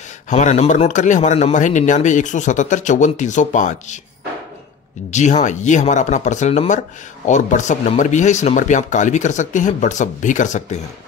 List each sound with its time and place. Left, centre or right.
0.3 s speech: left
5.1 s speech: left